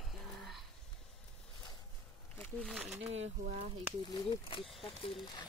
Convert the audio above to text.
তাতে মই এনে হোৱা হেৰি কৰিলোঁ, ডিষ্টাৰ্ব কৰিলোঁ।